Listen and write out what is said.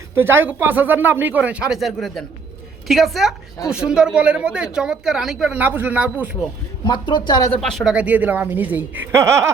তো যাই হোক, 5000 না আপনি করেন, 4.5 করে দেন, ঠিক আছে? খুব সুন্দর বলের মধ্যে চমৎকার রানিং প্যাড, না পুষলে না পুষবো, মাত্র 4500 টাকা দিয়ে দিলাম আমি নিজেই।